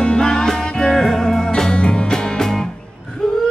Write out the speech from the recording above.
My girl.